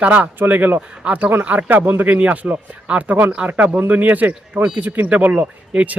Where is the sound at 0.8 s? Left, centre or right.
Right.